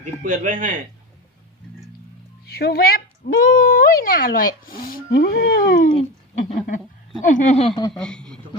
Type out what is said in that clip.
ที่เปิดไว้ให้ ชูเว็บบุ้ยน่าอร่อย